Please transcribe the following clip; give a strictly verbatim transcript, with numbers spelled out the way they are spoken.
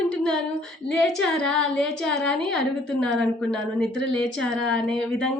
అంటున్నాను, లేచారా? లేచారా? అని అడుగుతున్నారనుకున్నాను. నిద్ర లేచారా అనే విధంగా.